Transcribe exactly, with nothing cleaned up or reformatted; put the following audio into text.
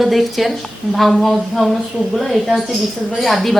দেখছেন ভগ্নস্তূপগুলো, এটা হচ্ছে বিশ্বাসবাড়ি আদি।